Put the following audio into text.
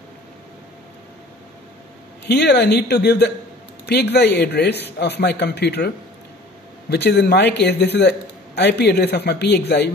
Here I need to give the PXI address of my computer, which is in my case, this is the IP address of my PXI.